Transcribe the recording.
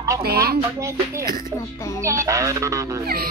Ten. Ten.